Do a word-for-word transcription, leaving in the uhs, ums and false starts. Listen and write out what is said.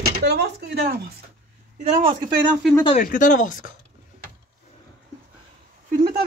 در واز کن، در واز کن، در واز کن. فعلا فیلم تا ول کن، در واز کن. فیلم تا.